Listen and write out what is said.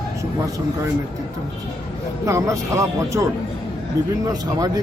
সুকুমার সরকারের নেতৃত্বে হচ্ছে। না, আমরা সারা বছর বিভিন্ন সামাজিক।